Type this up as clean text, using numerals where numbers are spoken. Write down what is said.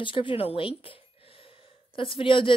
Description a link. This video did.